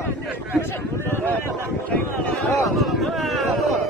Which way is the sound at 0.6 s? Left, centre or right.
Left.